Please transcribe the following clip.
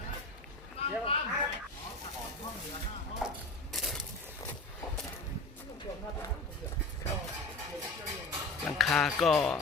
หลังคาก็